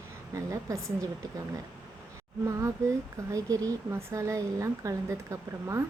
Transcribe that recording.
நல்லா பசைஞ்சு விட்டுக்கோங்க. மாவு, காய்கறி, மசாலா எல்லாம் கலந்ததுக்கப்புறமா.